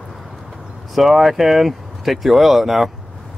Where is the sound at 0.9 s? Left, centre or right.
Centre.